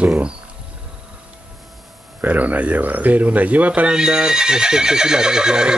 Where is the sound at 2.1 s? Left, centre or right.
Right.